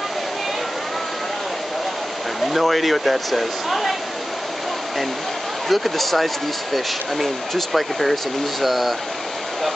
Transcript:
I have no idea what that says. And look at the size of these fish. I mean, just by comparison, these